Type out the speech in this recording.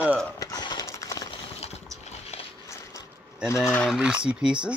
And then Reese's Pieces.